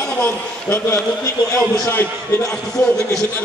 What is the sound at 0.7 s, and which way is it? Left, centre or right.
Speech, left.